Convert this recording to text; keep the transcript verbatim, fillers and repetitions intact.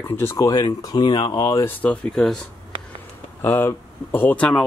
I can just go ahead and clean out all this stuff because uh, the whole time I